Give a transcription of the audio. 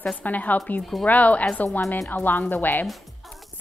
That's going to help you grow as a woman along the way.